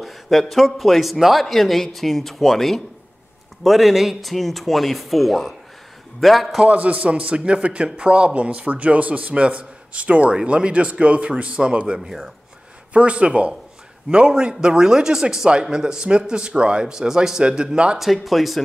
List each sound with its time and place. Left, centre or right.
0.0 s speech: centre
6.6 s a man's voice: right
17.9 s speech: centre